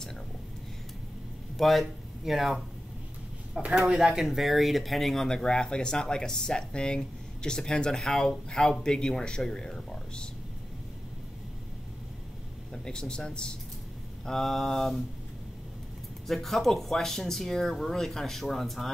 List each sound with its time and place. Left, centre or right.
1.6 s speech: centre
3.7 s speech: centre
12.7 s speech: centre
16.3 s speech: centre